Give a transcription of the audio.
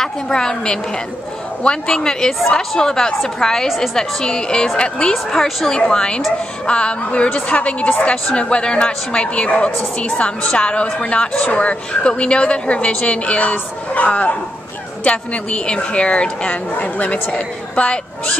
Black and brown Minpin. One thing that is special about Surprise is that she is at least partially blind. We were just having a discussion of whether or not she might be able to see some shadows. We're not sure, but we know that her vision is definitely impaired and limited. But she